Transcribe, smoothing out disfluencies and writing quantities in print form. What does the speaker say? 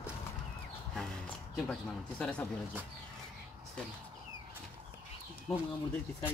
Ce-mi place mai mult, istoria sau biologie? Istoria. Mamă, am murdărit.